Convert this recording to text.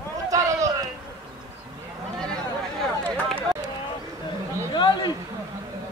Gali!